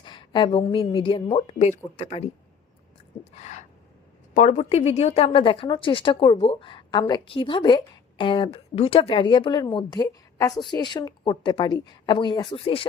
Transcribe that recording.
এবং মিন, median, mode বের করতে পারি। পরবর্তী ভিডিওতে আমরা দেখানোর চেষ্টা করব আমরা কিভাবে দুইটা ভ্যারিয়েবলের মধ্যে অ্যাসোসিয়েশন করতে পারি এবং এই অ্যাসোসিয়েশন।